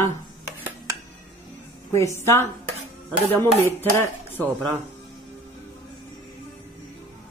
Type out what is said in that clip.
Questa la dobbiamo mettere sopra.